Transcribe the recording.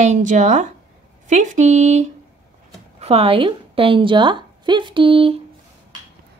10 ja 50. 5 10 ja 50.